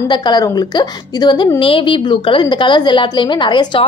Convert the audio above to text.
அந்த கலர் உங்களுக்கு. இது வந்து navy blue colour. இந்த கலர்ஸ் எல்லாத்துலேயுமே நிறைய ஸ்டாக்.